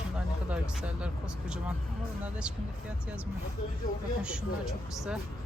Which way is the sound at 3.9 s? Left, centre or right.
Left.